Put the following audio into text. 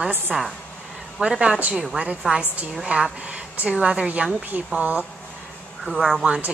Melissa, what about you? What advice do you have to other young people who are wanting